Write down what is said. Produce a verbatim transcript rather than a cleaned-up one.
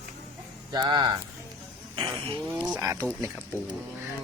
จ้า สาธุ สาธุนี่ครับปู่